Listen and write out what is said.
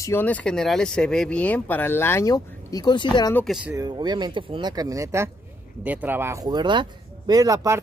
Generales se ve bien para el año y considerando que obviamente fue una camioneta de trabajo, ¿verdad? Ve la parte.